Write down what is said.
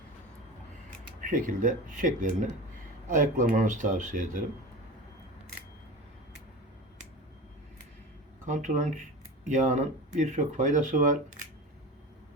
Bu şekilde çiçeklerini ayıklamanızı tavsiye ederim. Kantaron yağının birçok faydası var.